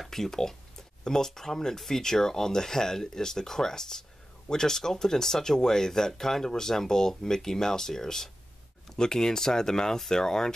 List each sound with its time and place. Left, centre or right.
0.0 s speech: centre